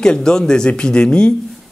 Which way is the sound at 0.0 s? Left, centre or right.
Centre.